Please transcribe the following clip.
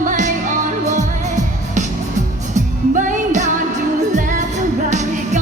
ไม่อ่อนไหว ไม่น่าดูแลเท่าไร.